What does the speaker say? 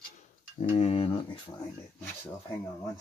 And let me find it myself. Hang on one